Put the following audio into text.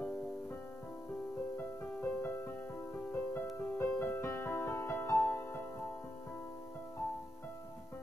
(no speech)